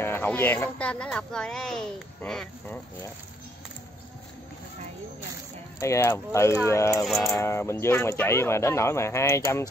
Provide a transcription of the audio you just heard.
Hậu Giang đó. Con tôm đã lọc rồi đây. Nè. Thấy ghê không? Từ mà Bình Dương mà chạy mà đến nỗi mà 200.